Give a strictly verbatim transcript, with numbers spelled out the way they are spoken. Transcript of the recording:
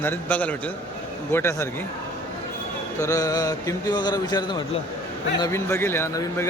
नरीत बघायला भेटेल गोट्यासारखी. तर अं, किमती वगैरे विचारायचं म्हटलं तर नवीन बघेल, या नवीन बघेल.